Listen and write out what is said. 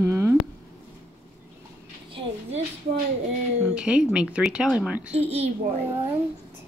Okay, this one is... Okay, make 3 tally marks. EE1. 1,